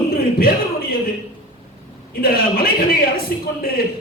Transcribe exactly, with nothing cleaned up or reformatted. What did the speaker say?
ஒன்று பேதுருவுடையது. இந்த வலைகளை அலசிக்கொண்டு.